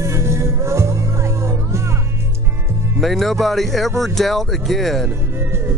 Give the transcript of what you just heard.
May nobody ever doubt again.